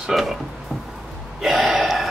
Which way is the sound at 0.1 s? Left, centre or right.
Centre.